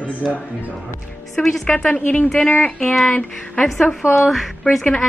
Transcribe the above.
So we just got done eating dinner and I'm so full. We're just gonna